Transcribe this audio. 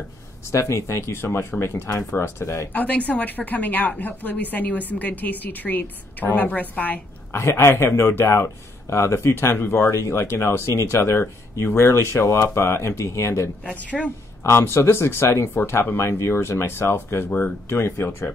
Stephanie, thank you so much for making time for us today. Oh, thanks so much for coming out, and hopefully we send you with some good tasty treats to remember us by. I have no doubt. The few times we've already, seen each other, you rarely show up empty-handed. That's true. So this is exciting for Top of Mind viewers and myself because we're doing a field trip.